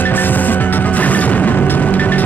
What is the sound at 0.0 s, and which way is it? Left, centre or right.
Music, left.